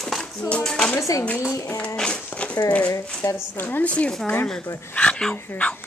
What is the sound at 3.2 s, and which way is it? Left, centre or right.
Speech, left.